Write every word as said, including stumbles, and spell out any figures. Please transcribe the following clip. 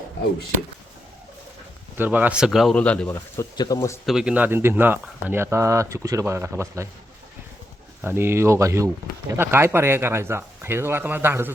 औषध. तर बघा, सगळं आवरून झाले बघा, स्वच्छता मस्तपैकी नादीन धिन्ना. आणि आता चिकू शेड बघा कसा बसलाय. आणि योगा हिव, आता काय पर्याय करायचा? हे जवळ आता मला धाडस.